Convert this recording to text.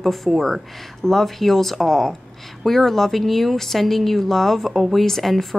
Before. Love heals all. We are loving you, sending you love always and forever.